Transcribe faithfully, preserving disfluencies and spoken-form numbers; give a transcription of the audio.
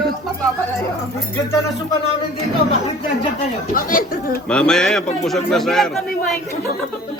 Ganda na sopa namin dito. Bakit nandiyan kayo? Mamaya yan, pagbusog na, sir. Kami, Mike.